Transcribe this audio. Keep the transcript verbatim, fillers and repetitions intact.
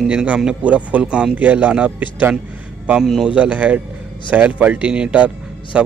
Engine का हमने पूरा फुल काम किया है, liner, piston, pump, nozzle head, self alternator सब।